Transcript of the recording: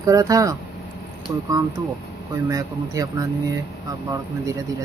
करा था कोई काम तो कोई मैं करूँ थी अपना नहीं। आप बालक ने धीरे धीरे।